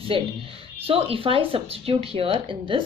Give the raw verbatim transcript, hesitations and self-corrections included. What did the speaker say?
Z. So if I substitute here in this.